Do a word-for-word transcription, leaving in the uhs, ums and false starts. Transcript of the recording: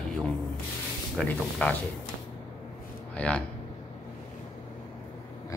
Yung ganitong klase. Ayan.